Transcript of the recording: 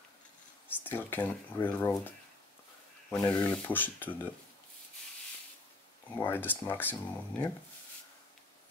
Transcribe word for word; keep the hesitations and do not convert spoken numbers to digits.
Still can railroad when I really push it to the widest maximum of nib.